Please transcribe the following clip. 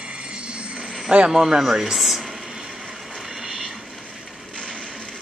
Oh yeah, more memories.